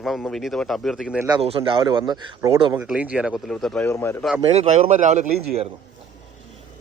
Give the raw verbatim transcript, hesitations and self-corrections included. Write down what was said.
എന്ന് വിനീതമായിട്ട് അഭ്യർത്ഥിക്കുന്ന. എല്ലാ ദിവസവും രാവിലെ വന്ന് റോഡ് നമുക്ക് ക്ലീൻ ചെയ്യാനൊക്കെ ഇവിടുത്തെ ഡ്രൈവർമാർ, മെയിൻ ഡ്രൈവർമാർ രാവിലെ ക്ലീൻ ചെയ്യുമായിരുന്നു.